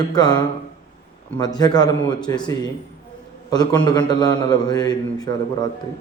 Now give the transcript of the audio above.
యొక్క మధ్యకాలము వచ్చేసి 11:45 రాత్రి.